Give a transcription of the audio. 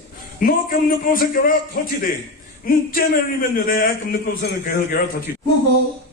No Kümünüpü sü kera thothi de. Nce meri menü de, Kümünüpü sü kehü kera thothi. Uko.